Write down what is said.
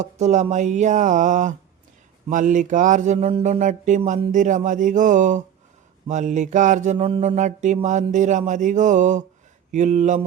భక్తులమయ్యా. మల్లికార్జునుండు నట్టి మందిరమదిగో, మల్లికార్జునుండు నట్టి మందిరమదిగో, యుల్లము.